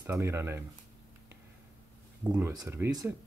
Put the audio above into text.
Instalirane Googleove servise.